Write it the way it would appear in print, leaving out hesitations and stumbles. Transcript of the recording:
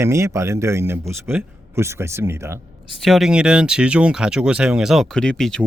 마련되어 있는 모습을 볼 수가 있습니다. 스티어링 휠은 질 좋은 가죽을 사용해서 그립이